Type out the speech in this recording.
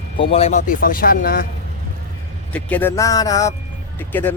พวงมาลัย multifunction นะ ติดเกียร์เดินหน้านะครับ ติดเกียร์เดิน